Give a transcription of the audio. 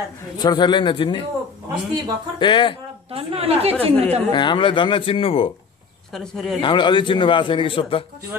छोराछोरीलाई नचिन्ने? ए, हामीलाई धन्न चिन्नुभयो, हामीलाई अझै चिन्नु भएको छैन कि सोध त।